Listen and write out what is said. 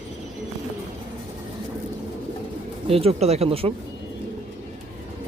এই চোখটা দেখেন দর্শক।